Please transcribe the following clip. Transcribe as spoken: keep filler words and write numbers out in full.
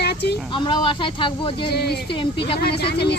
আমরাও আশায় থাকবো যে নিশ্চয়ই এমপি যখন এসেছে।